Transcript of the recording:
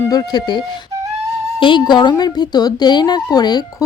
সুন্দর খেতে। এই গরমের ভিতর দেরি না করে খুব।